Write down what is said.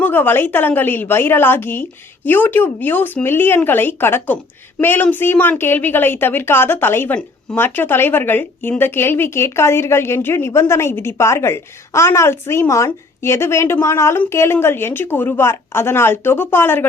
வலைதளங்களில் வைரலாகி YouTube views மில்லியன்களை கடக்கும். மேலும் சீமான் கேள்விகளை தவிர்க்காத தலைவன். மற்ற தலைவர்கள் இந்த கேள்வி கேட்காதீர்கள் என்று நிபந்தனை விதிப்பார்கள். ஆனால் சீமான் எது வேண்டுமானாலும் கேளுங்கள் என்று கூறுவார். அதனால் தொகுப்பாளர்கள்.